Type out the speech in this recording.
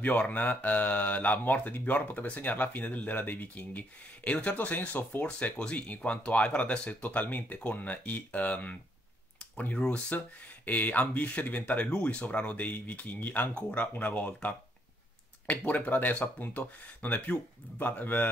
Bjorn, la morte di Bjorn potrebbe segnare la fine dell'era dei vichinghi. E in un certo senso forse è così, in quanto Ivar adesso è totalmente con i Rus e ambisce a diventare lui sovrano dei vichinghi ancora una volta. Eppure per adesso appunto non è più